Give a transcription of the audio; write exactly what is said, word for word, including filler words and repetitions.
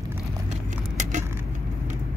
(no speech)